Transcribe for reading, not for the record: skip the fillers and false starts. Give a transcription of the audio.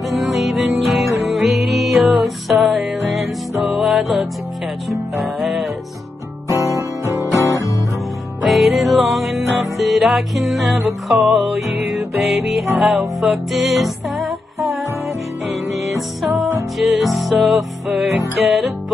Been leaving you in radio silence, though I'd love to catch a pass. Waited long enough that I can never call you, baby, how fucked is that? And it's all just so forgettable.